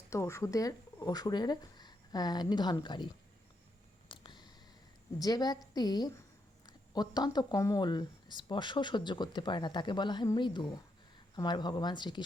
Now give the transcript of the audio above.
অসুরের নিধনকারী। যে ব্যক্তি অত্যন্ত কোমল, স্পর্শ সহ্য করতে পারে না, তাকে বলা হয় মৃদু। আমার ভগবান শ্রীকৃষ্ণ।